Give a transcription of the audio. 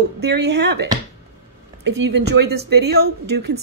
There you have it. If you've enjoyed this video, do consider